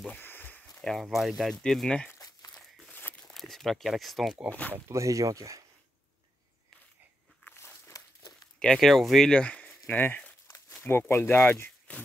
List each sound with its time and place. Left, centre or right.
0.2 s a sound: left
0.7 s a sound: centre
1.0 s speech: centre
2.1 s crumpling: left
2.9 s a sound: left
3.3 s speech: centre
4.5 s speech: centre
4.7 s speech: right
7.5 s dog: left
8.7 s speech: centre; by 11.7 s left